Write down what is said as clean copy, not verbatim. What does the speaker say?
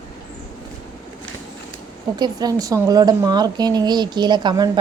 Okay friends, உங்களோட மார்க்கையும் நீங்கள் கீழே கமெண்ட்.